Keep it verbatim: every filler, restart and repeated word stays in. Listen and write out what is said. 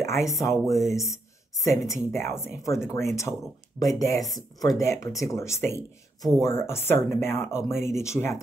I saw was seventeen thousand for the grand total, but that's for that particular state for a certain amount of money that you have to.